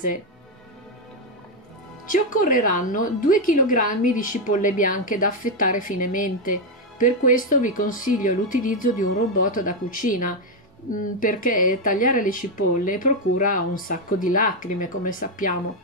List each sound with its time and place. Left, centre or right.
2.0 s a woman's voice: left